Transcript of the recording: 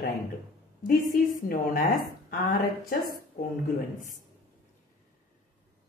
Triangle. This is known as RHS congruence.